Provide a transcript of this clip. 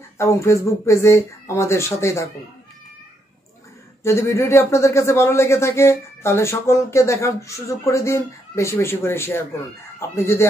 এবং ফেসবুক পেজে আমাদের সাথেই থাকুন। যদি ভিডিওটি আপনাদের কাছে ভালো লেগে থাকে তাহলে সকলকে দেখার সুযোগ করে দিন, বেশি বেশি করে শেয়ার করুন। আপনি যদি